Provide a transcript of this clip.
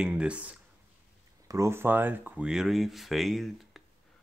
This profile query failed.